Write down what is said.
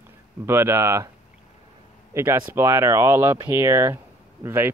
But it got splatter all up here. Vape.